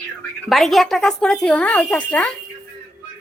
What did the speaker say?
বাড়ি গিয়ে একটা কাজ করেছিও, হ্যাঁ, ওই কাজটা।